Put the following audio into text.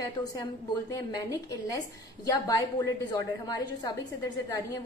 तो उसे हम बोलते हैं मैनिक इलनेस या बाइपोलर डिसऑर्डर। हमारे जो साबिक सदर ज़रदारी हैं।